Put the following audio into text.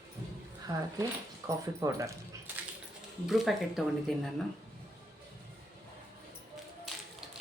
ಹಾಗೆ coffee powder ಬ್ರೂ packet ತೊಗೊಂಡಿದ್ದೀನಿ ನಾನು.